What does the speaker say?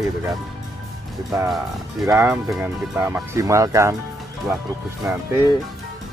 Gitu kan. Kita siram dengan kita maksimalkan setelah trubus nanti.